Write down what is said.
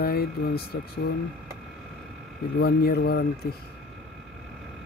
Guide, one instruction with 1 year warranty.